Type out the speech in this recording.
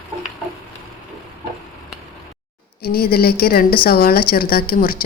ഇനി ഇതിലേക്ക് 2 സവാള ചെറുതാക്കി മുറിച്ചത്.